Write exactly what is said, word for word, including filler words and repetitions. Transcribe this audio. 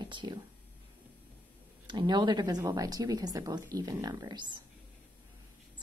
two. I know they're divisible by two because they're both even numbers.